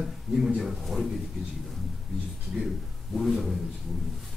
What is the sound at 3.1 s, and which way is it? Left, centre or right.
Speech, centre.